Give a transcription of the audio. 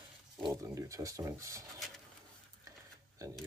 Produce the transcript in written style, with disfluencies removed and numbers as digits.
Old and New Testaments. Then you